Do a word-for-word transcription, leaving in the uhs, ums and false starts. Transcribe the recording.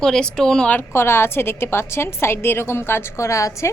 করে stone work করা আছে, দেখতে পাচ্ছেন। সাইড দিয়ে এরকম কাজ করা আছে।